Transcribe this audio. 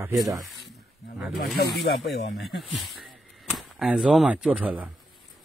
ဖြစ်သွား ငါလုံး နှုတ်ပြီးပါပဲ့သွားမယ်။ အန်ဇောမှာကြွတ်ထွက်သွား။